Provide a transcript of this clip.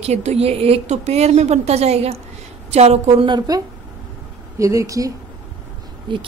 देखिए तो ये एक तो पेयर में बनता जाएगा चारों कॉर्नर पे, ये देखिए ये।